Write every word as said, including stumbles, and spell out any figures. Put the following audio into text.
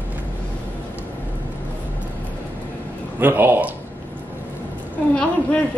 It's hard. Mm, I can finish.